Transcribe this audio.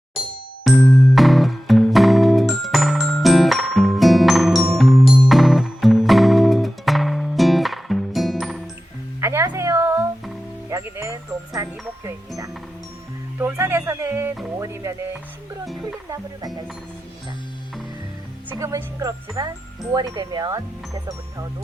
안녕하세요. 여기는 도음산 이목교입니다. 도음산에서는 5월이면은 싱그러운 튤립나무를 만날 수 있습니다. 지금은 싱그럽지만 9월이 되면 밑에서부터.